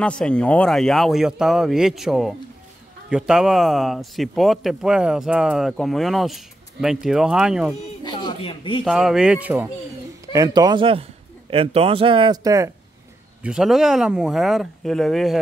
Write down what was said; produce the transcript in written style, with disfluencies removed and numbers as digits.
Una señora ya, güey, yo estaba bicho. Yo estaba cipote, pues, o sea, como de unos 22 años. Estaba bien bicho. Estaba bicho. Entonces, yo saludé a la mujer y le dije,